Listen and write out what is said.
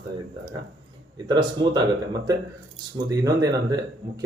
ಇದ್ದಾಗ ಈ ಥರ ಸ್ಮೂತ್ ಆಗುತ್ತೆ. ಮತ್ತು ಸ್ಮೂತ್ ಇನ್ನೊಂದೇನೆಂದರೆ ಮುಖ್ಯ.